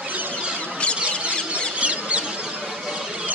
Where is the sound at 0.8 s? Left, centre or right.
Left.